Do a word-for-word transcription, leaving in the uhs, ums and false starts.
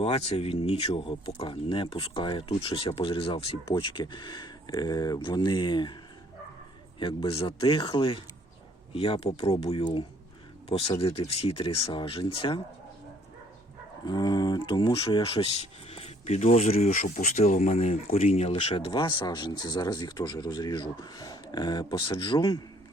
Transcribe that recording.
Ситуація, він нічого поки не пускає. Тут щось я позрізав всі почки, е, вони якби затихли. Я попробую посадити всі три саженця, е, тому що я щось підозрюю, що пустило в мене коріння лише два саженці. Зараз їх теж розріжу, е, посаджу.